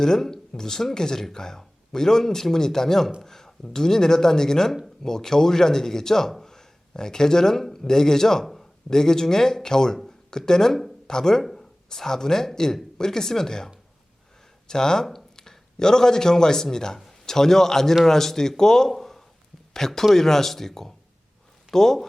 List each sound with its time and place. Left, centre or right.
0.0 s a man's voice: centre
3.2 s a sound: centre
3.6 s a man's voice: centre
14.7 s a man's voice: centre
18.9 s a sound: centre
19.7 s a man's voice: centre